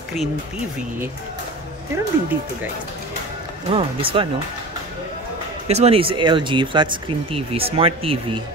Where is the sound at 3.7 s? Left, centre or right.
Right.